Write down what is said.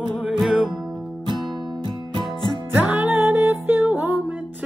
You. So darling, if you want me to.